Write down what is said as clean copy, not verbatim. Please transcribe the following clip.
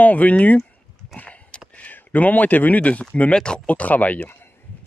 Le moment était venu de me mettre au travail.